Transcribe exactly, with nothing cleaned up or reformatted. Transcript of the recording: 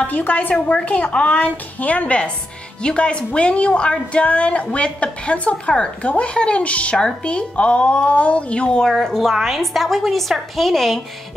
If you guys are working on canvas, you guys, when you are done with the pencil part, go ahead and Sharpie all your lines. That way when you start painting,